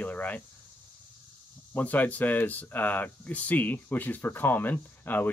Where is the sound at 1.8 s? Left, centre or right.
Left.